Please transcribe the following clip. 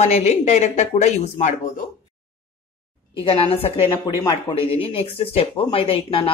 ಮನೆಯಲ್ಲಿ ಡೈರೆಕ್ಟಾಗಿ ಕೂಡ ಯೂಸ್ ಮಾಡ್ಬೋದು. ಈಗ ನಾನು ಸಕ್ಕರೆನ ಪುಡಿ ಮಾಡ್ಕೊಂಡಿದ್ದೀನಿ. ನೆಕ್ಸ್ಟ್ ಸ್ಟೆಪ್ಪು, ಮೈದಾ ಹಿಟ್ಟನ್ನ.